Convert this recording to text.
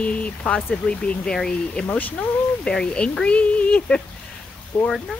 Possibly being very emotional, very angry, or not.